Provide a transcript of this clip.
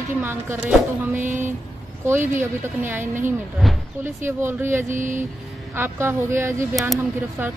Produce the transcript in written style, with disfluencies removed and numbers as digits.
की मांग कर रहे हैं, तो हमें कोई भी अभी तक न्याय नहीं मिल रहा है। पुलिस ये बोल रही है जी आपका हो गया जी बयान, हम गिरफ्तार।